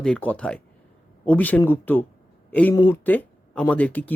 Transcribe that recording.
কথায়। অভি সেনগুপ্ত এই মুহূর্তে আমাদেরকে কি